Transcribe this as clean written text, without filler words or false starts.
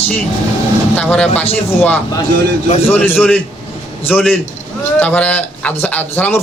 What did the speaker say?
বাসি, তারপরে বাসির ফুয়া, জলিল, জলিল, জলিল, তারপরে আব্দুল সালামর।